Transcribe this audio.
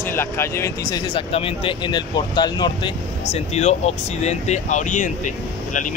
En la calle 26, exactamente en el portal norte, sentido occidente a oriente. El